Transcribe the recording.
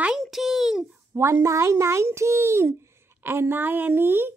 19, 1 9 19. N-I-N-E.